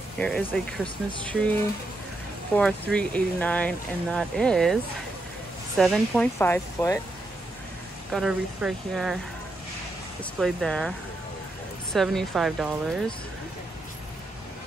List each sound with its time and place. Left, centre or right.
0.2 s speech: centre
5.8 s speech: centre
8.1 s speech: centre
10.4 s speech: centre
11.9 s speech: centre